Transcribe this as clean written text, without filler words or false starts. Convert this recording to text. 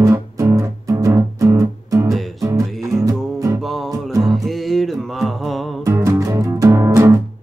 There's a big old ball of hate in my heart.